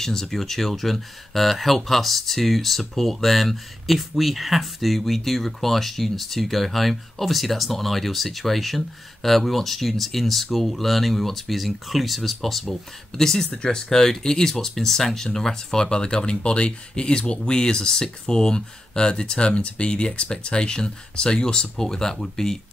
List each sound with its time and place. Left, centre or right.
0.0 s speech: centre